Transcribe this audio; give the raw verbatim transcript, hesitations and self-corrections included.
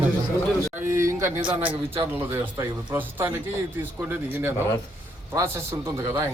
అవి ఇంకా నిదానంగా విచారణలో చేస్తాయి. ఇప్పుడు ప్రస్తుతానికి తీసుకునేది ఈయన ప్రాసెస్ ఉంటుంది కదా.